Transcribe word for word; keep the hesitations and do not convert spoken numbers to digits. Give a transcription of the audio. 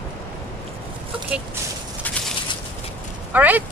Okay. All right.